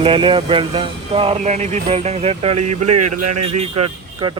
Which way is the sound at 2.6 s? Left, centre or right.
Right.